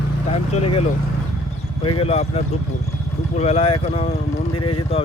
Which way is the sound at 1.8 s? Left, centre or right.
Left.